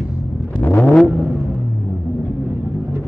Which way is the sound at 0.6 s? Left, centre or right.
Left.